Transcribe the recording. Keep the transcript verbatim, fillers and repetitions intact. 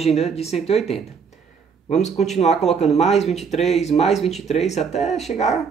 ainda de cento e oitenta. Vamos continuar colocando mais vinte e três, mais vinte e três, até chegar